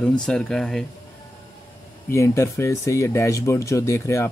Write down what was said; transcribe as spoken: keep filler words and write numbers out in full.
Arun sir का है। ये इंटरफेस है, ये डैशबोर्ड जो देख रहे हैं आप।